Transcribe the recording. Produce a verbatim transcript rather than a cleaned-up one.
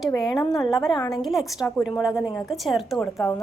വേണം എന്നുള്ളവരാണെങ്കിൽ എക്സ്ട്രാ കുരുമുളക് നിങ്ങൾക്ക് ചേർത്ത് കൊടുക്കാവുന്ന.